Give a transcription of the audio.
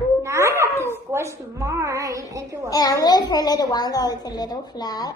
Now I have to squish mine into a. And I'm going to turn it around so it's a little flat.